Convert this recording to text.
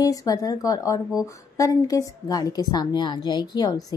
भेस बदल कर और वो करण के गाड़ी के सामने आ जाएगी और उसे।